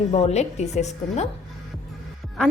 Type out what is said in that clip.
బౌల్లోకి తీసేసుకుందాం.